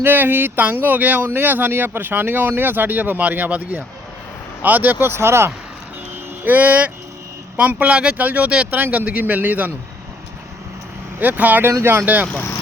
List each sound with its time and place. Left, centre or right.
0.0 s speech: right
11.2 s speech: right
11.7 s speech: right
12.0 s speech: right